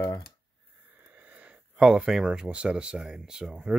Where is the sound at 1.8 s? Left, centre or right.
Centre.